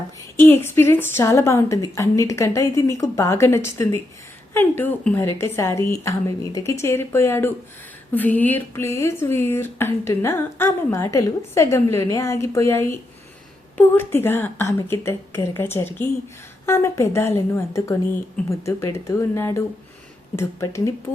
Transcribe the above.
ఈ ఎక్స్పీరియన్స్ చాలా బాగుంటుంది, అన్నిటికంటే ఇది నీకు బాగా నచ్చుతుంది అంటూ మరొకసారి ఆమె మీదకి చేరిపోయాడు. వీర్ ప్లీజ్ వీర్ అంటున్న ఆమె మాటలు సగంలోనే ఆగిపోయాయి. పూర్తిగా ఆమెకి దగ్గరగా జరిగి ఆమె పెదాలను అందుకొని ముద్దు పెడుతూ ఉన్నాడు. దుప్పటిని.